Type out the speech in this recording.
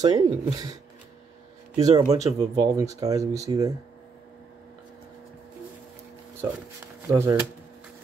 Same. These are a bunch of evolving skies we see there. So those are.